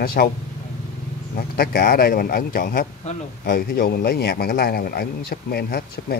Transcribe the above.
Nó sâu. Nó, tất cả ở đây là mình ấn chọn hết. Hết luôn. Ừ, thí dụ mình lấy nhạc bằng cái line nào mình ấn submain hết, submain.